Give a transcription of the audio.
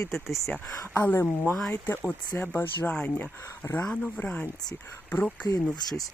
Насититися, але майте оце бажання рано вранці, прокинувшись.